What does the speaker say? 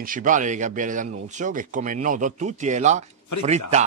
Principale di Gabriele D'Annunzio, che come è noto a tutti è la frittata.